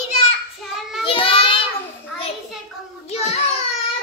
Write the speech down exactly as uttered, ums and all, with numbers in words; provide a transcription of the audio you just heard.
Yo. Yo.